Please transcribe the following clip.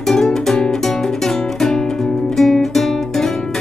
(no speech)